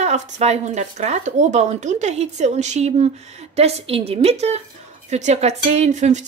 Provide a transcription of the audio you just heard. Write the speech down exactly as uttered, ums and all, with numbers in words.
Auf zweihundert Grad Ober- und Unterhitze und schieben das in die Mitte für circa zehn, fünfzehn.